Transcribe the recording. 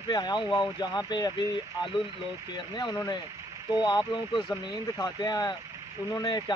पे आया हुआ हूँ जहाँ पे अभी आलू लोग केरने हैं उन्होंने, तो आप लोगों को ज़मीन दिखाते हैं। उन्होंने।